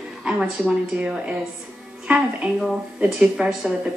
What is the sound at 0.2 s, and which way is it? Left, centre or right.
A woman's voice, centre.